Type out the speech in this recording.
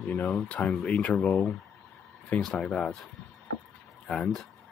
time interval, things like that. And